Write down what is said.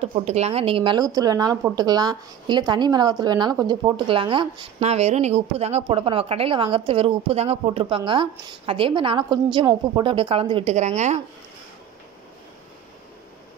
போட்டுக்கலாங்க. நீங்கள் மிளகுத்தூள் வேணாலும் போட்டுக்கலாம், இல்லை தனி மிளகாத்தூள் வேணாலும் கொஞ்சம் போட்டுக்கலாங்க. நான் வெறும் இன்றைக்கி உப்பு தாங்க போட போகிறேன். நம்ம கடையில் வாங்குறது வெறும் உப்பு தாங்க போட்டிருப்பாங்க. அதே மாதிரி நானும் கொஞ்சம் உப்பு போட்டு அப்படியே கலந்து விட்டுக்கிறேங்க.